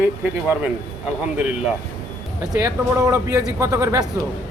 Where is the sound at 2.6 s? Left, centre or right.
Centre.